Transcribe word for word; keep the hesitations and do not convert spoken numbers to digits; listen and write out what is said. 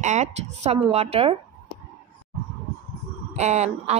Add some water and I.